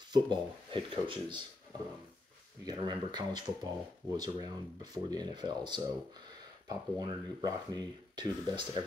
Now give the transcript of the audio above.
Football head coaches. You got to remember, college football was around before the NFL. So Pop Warner, Knute Rockne, two of the best to ever.